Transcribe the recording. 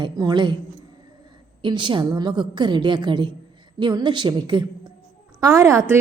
മോളെ, ഇൻഷാ അല്ലാ നമുക്കൊക്കെ റെഡിയാക്കാടി, നീ ഒന്ന് ക്ഷമിക്ക്. ആ രാത്രി.